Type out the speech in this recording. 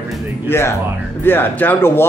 Everything, just water. Yeah, down to water.